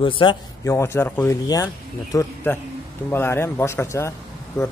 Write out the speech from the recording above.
Bo'lsa, yog'ochlar qo'yilgan, to'rtta tumbalari ham boshqacha.